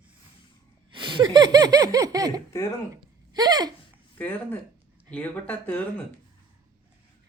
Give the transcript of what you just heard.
തീർന്നു തീർന്ന് ലിയോക്കുട്ട തീർന്ന്.